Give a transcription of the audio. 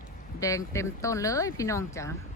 แดงเต็มต้นเลยพี่น้องจ๋า